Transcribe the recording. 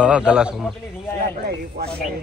ગલાસમાં.